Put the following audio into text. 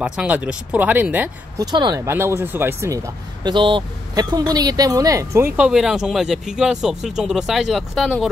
마찬가지로 10% 할인된 9,000원에 만나보실 수가 있습니다. 그래서 대품분이기 때문에 종이컵이랑 정말 이제 비교할 수 없을 정도로 사이즈가 크다는 거를.